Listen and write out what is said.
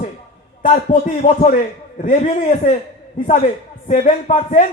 তার প্রতি বছরে রেভিনিউ এসে হিসাবে 7%।